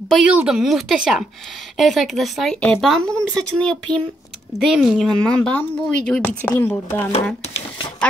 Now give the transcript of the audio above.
Bayıldım. Muhteşem. Evet arkadaşlar, ben bunun bir saçını yapayım demeyeyim hemen. Ben bu videoyu bitireyim burada hemen.